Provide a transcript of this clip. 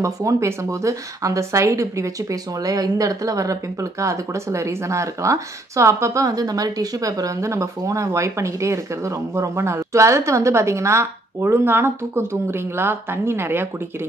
நம்ம ஃபோன் பேசும்போது அந்த சைடு இப்படி வச்சு பேசுவோம் இல்லையா, இந்த இடத்துல வர்ற பிம்பிளுக்கு அது கூட சில ரீசனாக இருக்கலாம். ஸோ அப்பப்போ வந்து இந்த மாதிரி டிஷ்யூ பேப்பர் வந்து நம்ம ஃபோனை வைப் பண்ணிக்கிட்டே இருக்கிறது ரொம்ப ரொம்ப நல்லது. 12th வந்து பார்த்தீங்கன்னா ஒழுங்கான தூக்கம் தூங்குறீங்களா, தண்ணி நிறையா குடிக்கிறீங்க.